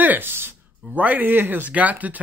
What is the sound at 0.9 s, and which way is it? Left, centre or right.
Speech, right.